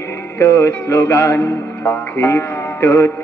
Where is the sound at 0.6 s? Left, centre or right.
Left.